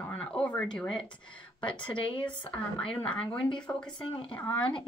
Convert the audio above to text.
Don't want to overdo it, but today's item that I'm going to be focusing on